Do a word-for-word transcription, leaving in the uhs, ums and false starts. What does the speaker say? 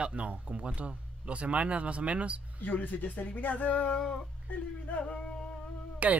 No, ¿como cuánto? Dos semanas más o menos. Y Ulises ya está eliminado. Eliminado. Cállate.